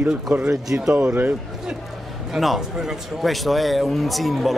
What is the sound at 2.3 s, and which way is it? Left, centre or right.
A man's voice, centre.